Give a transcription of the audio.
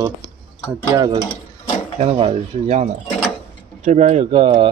看第二个电动管也是一样的，这边有个。